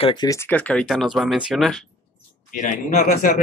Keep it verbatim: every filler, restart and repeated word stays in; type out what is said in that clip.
Características que ahorita nos va a mencionar. Mira, en una raza